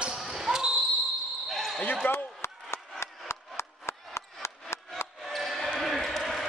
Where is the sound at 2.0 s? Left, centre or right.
Left.